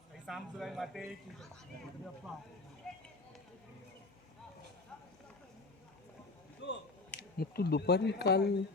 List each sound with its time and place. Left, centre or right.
0.3 s speech: centre
2.8 s speech: centre
6.6 s speech: left